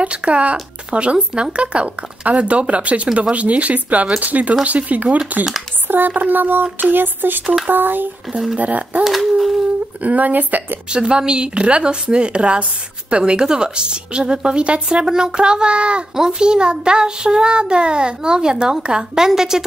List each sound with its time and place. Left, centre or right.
0.0 s speech: right
5.9 s speech: right
8.5 s speech: right
9.0 s speech: centre
10.0 s speech: right
10.9 s a child's voice: right